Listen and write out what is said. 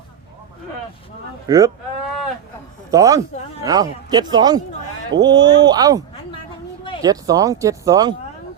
ฮึบ สอง เอา 72 โอ้ เอา หันมาทางนี้ด้วย 72 72